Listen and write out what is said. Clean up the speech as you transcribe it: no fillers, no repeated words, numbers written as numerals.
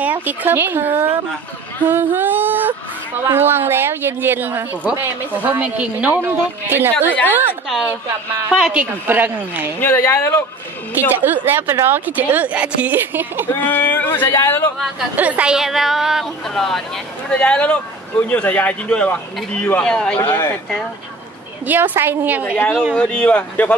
ว กิเคิมเคิม ฮือฮือ ง่วงแล้ว เย็นๆ ค่ะ โอ้โห โอ้โห แม่กินนมเด้ กินอะ อื้อ อื้อ ป้ากินปรังไง เยี่ยวใส่ยายแล้วลูก กินจะอึแล้วไปร้อง กินจะอึอาชี อื้อใส่ยายแล้วลูก อึใส่ยายร้อง ตลอดไง อื้อใส่ยายแล้วลูก โอ้ย เยี่ยวใส่ยายจริงด้วยว่ะ อู้ ดีว่ะ เยี่ยวใส่เนียง เยี่ยวใส่ยายแล้ว เออ ดีว่ะ เดี๋ยว